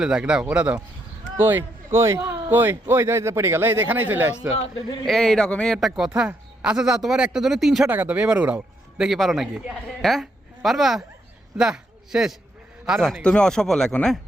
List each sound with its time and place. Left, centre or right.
0.0 s speech: centre
1.4 s a man's voice: right
5.0 s speech: centre
5.7 s speech: centre
6.1 s speech: centre
7.9 s speech: right
9.0 s speech: centre
13.0 s speech: centre